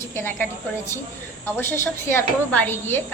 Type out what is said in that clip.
কেনাকাটি করেছি, অবশ্যই সব শেয়ার করবো বাড়ি গিয়ে।